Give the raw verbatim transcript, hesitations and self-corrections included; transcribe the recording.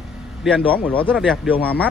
Đèn đóm của nó rất là đẹp, điều hòa mát.